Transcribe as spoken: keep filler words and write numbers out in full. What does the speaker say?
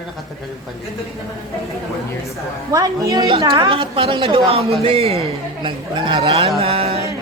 Nakatagal yung pandemic. One year na po. One year na. Wala, tsaka lahat parang nagawa mo na eh. Nang, nangharana.